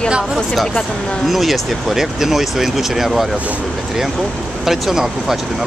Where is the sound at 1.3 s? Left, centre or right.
Centre.